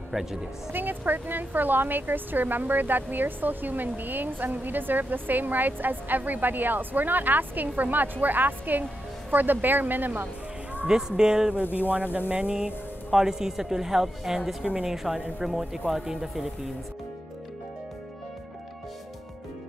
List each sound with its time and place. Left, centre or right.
0.1 s speech: centre
0.7 s a woman's voice: right
10.9 s a woman's voice: centre
11.6 s speech: left
11.9 s speech: right
12.4 s speech: right
13.1 s a woman's voice: centre